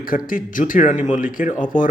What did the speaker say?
শিক্ষার্থী জুথি রানী মল্লিকের অপহরণ।